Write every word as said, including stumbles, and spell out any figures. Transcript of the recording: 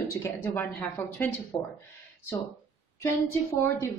To get the one half of twenty-four. So twenty-four